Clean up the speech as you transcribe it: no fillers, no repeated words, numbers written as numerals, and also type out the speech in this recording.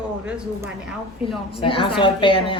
ออกเด้อสู่บ้านนี่เอาพี่น้อง ใส่เอาซอยแปรเนี่ย